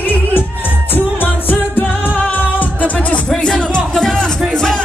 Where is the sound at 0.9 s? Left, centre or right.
Left.